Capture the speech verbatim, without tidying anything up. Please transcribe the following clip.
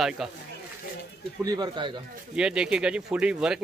आज का ये फुली वर्क आएगा। ये देखिएगा जी, फुली वर्क।